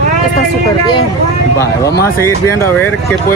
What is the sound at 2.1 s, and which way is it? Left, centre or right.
Speech, centre.